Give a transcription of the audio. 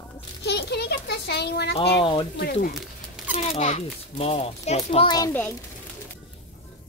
Can you get the shiny one up there? Oh, What is that? What is that? Oh, this is small. They're small and big.